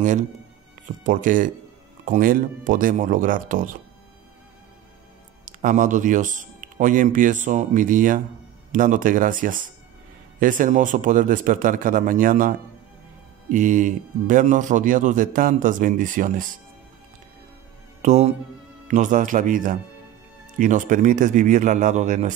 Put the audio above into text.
Él, porque con Él podemos lograr todo. Amado Dios, hoy empiezo mi día dándote gracias. Es hermoso poder despertar cada mañana y vernos rodeados de tantas bendiciones. Tú nos das la vida y nos permites vivirla al lado de nuestra